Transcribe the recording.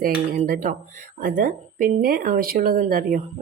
തേങ്ങയുണ്ട് കേട്ടോ. അത് പിന്നെ ആവശ്യമുള്ളത് എന്താ അറിയോ?